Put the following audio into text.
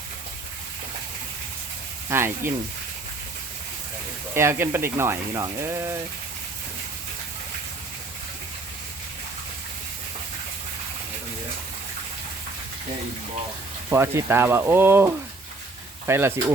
หายกิน แอวกินเป็นเด็กหน่อยพี่น้องเอ้ย แค่อิ่มบ่ พอชิตาว่า โอ้ ไผละสิอุ้ม